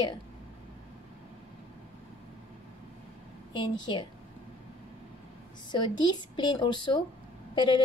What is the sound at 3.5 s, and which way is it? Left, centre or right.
Speech, centre.